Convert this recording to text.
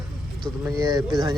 Тут мені підганяють.